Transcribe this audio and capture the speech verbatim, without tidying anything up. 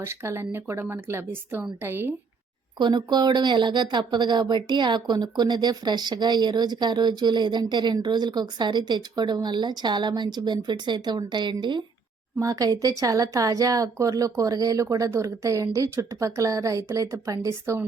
పోషకాలన్నీ కూడా మనకు లభిస్తూ ఉంటాయి. కొనుక్కోవడం ఎలాగా తప్పదు కాబట్టి ఆ కొనుక్కున్నదే ఫ్రెష్గా ఏ రోజుకి ఆ రోజు లేదంటే రెండు రోజులకు ఒకసారి తెచ్చుకోవడం వల్ల చాలా మంచి బెనిఫిట్స్ అయితే ఉంటాయండి. మాకైతే చాలా తాజా ఆకుకూరలు, కూరగాయలు కూడా దొరుకుతాయండి. చుట్టుపక్కల రైతులైతే పండిస్తూ.